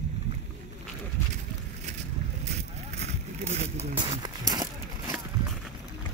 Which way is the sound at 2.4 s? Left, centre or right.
Right.